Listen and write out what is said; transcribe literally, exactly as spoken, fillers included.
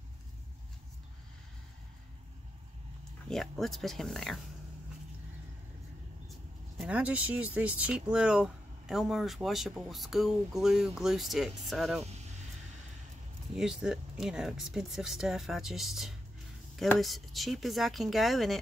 Yeah, let's put him there. And I just use these cheap little Elmer's washable school glue glue sticks. I don't use the, you know, expensive stuff. I just go as cheap as I can go, and it